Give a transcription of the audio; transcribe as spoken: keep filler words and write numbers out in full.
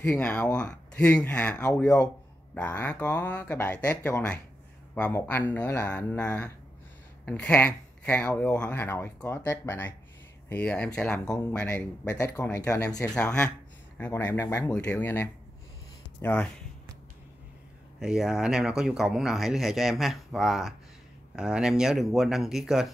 Thiên Ảo Thiên Hà Audio đã có cái bài test cho con này, và một anh nữa là anh anh Khang Khang Audio ở Hà Nội có test bài này. Thì em sẽ làm con bài này, bài test con này cho anh em xem sao ha. Con này em đang bán mười triệu nha anh em. Rồi thì anh em nào có nhu cầu món nào hãy liên hệ cho em ha. Và anh em nhớ đừng quên đăng ký kênh.